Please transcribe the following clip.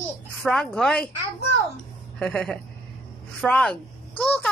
Frog, hoy. Album. Frog.